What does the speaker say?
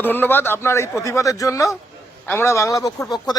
ধন্যবাদ আপনার এই প্রতিবাদের জন্য। আমরা বাংলা পক্ষের পক্ষ।